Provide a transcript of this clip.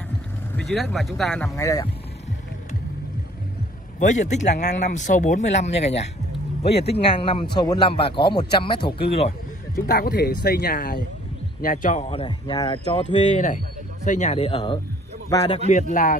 Vị trí đất mà chúng ta nằm ngay đây ạ. Với diện tích là ngang 5 sâu 45 nha cả nhà. Với diện tích ngang 5 sâu 45 và có 100 m thổ cư rồi. Chúng ta có thể xây nhà, nhà trọ này, nhà cho thuê này, xây nhà để ở. Và đặc biệt là.